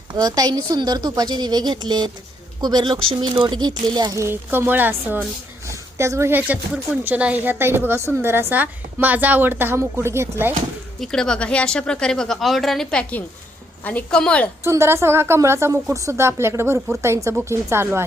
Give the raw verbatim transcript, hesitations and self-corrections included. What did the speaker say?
अ, ताईंनी सुंदर तुपाचे दिवे घेतलेत, कुबेर लक्ष्मी नोट घेतलेली आहे, कमळ आसन, त्याचबरोबर ह्याच्यात पण कुंचन आहे. ह्या ताईने बघा सुंदर असा माझा आवडता हा मुकुट घेतलाय. इकडे बघा, हे अशा प्रकारे बघा ऑर्डर आणि पॅकिंग आणि कमळ सुंदर असा बघा कमळाचा मुकुट सुद्धा आपल्याकडे भरपूर ताईंचं बुकिंग चालू आहे.